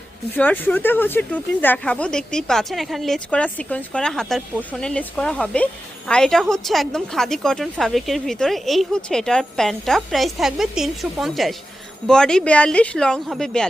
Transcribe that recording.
জ্বর শুরুতে হচ্ছে টু পিস দেখাবো, দেখতেই পাচ্ছেন এখানে লেস করা, সিকোয়েন্স করা, হাতার পোষণে লেস করা হবে। আর এটা হচ্ছে একদম খাদি কটন ফ্যাব্রিকের ভিতরে। এই হচ্ছে এটার প্যান্টটা, প্রাইস থাকবে 350। বডি 42, লং হবে 42।